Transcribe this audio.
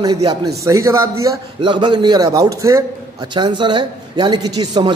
नहीं दिया, आपने सही जवाब दिया, लगभग नियर अबाउट थे, अच्छा आंसर है, यानी कि चीज़ समझ।